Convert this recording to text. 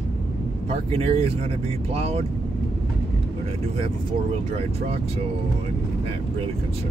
Parking area is going to be plowed, but I do have a four-wheel drive truck, so I'm not really concerned.